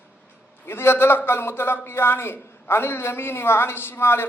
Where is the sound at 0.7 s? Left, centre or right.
Left.